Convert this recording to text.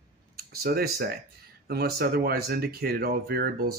So they say, unless otherwise indicated, all variables